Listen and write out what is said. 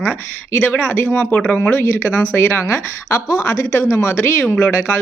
இதை விட அதிகமாக போடுறவங்களும் இருக்க தான் செய்கிறாங்க. அப்போது அதுக்கு தகுந்த மாதிரி உங்களோட.